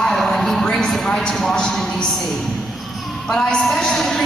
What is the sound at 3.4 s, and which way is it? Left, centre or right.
Speech, centre.